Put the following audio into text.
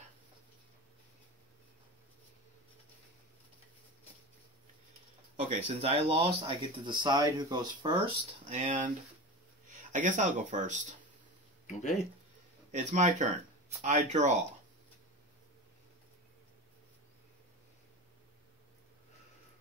Okay, since I lost, I get to decide who goes first, and I guess I'll go first. Okay. It's my turn. I draw.